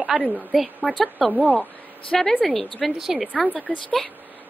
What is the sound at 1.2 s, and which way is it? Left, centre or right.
Speech, centre.